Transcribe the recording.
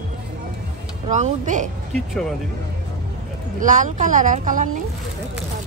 রং উঠবে? কিচ্ছু হবে না দিদি। লাল কালার, আর কালার নেই।